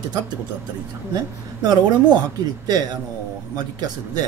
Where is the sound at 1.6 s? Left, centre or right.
Right.